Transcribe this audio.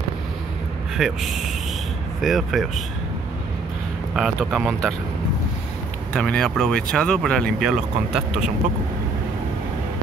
Feos, feos, feos. Ahora toca montar. También he aprovechado para limpiar los contactos un poco.